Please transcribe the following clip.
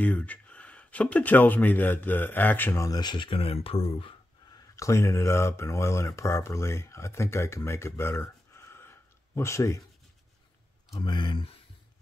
Huge. Something tells me that the action on this is going to improve. Cleaning it up and oiling it properly, I think I can make it better. We'll see. I mean,